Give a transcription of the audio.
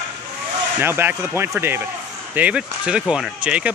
Now back to the point for David. David to the corner. Jacob.